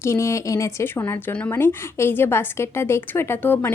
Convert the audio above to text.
কিনে এনেছে সোনার জন্য। মানে এই যে বাস্কেটটা দেখছো, এটা তো মানে।